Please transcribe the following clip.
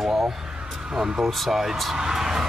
Wall on both sides.